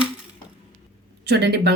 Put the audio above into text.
చూడండి.